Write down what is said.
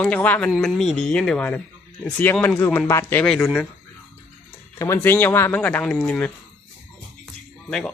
จังหวะมันมีดีนั่นเดี๋ยวว่านะเสียงมันคือมันบาดใจวัยรุ่นนะ แต่มันเสียงจังหวะมันก็ดังนิ่มๆ นั่นก็